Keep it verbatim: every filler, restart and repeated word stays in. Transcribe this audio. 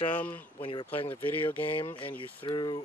When you were playing the video game and you threw